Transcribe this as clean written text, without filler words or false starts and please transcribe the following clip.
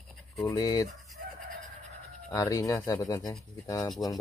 Kulit arinya sahabat bonsai kita buang.